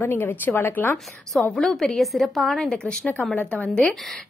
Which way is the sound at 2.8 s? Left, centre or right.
Centre.